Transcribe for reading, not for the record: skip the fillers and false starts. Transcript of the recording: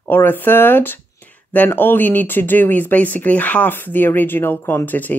or a third, then all you need to do is basically half the original quantity.